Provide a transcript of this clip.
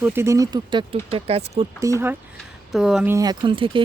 প্রতিদিনই টুকটাক টুকটাক কাজ করতেই হয়। তো আমি এখন থেকে।